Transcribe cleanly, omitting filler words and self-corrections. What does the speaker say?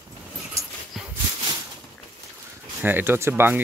হ্যাঁ, এটা হচ্ছে বাঙ্গি।